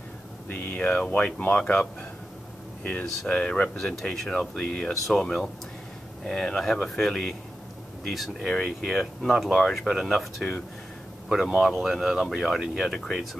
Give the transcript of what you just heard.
The white mock-up is a representation of the sawmill, and I have a fairly decent area here, not large, but enough to put a model and a lumberyard in here to create some